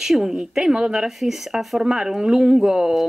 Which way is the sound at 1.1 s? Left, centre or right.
Centre.